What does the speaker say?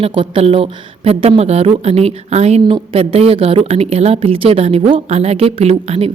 కొత్తల్లో పెద్దమ్మగారు అని, ఆయన్ను పెద్దయ్య గారు అని ఎలా పిలిచేదానివో అలాగే పిలువు అని.